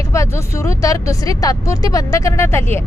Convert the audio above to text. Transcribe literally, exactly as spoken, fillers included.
एक बाजू सुरू तर दुसरी तात्पुरती बंद करण्यात आली आहे.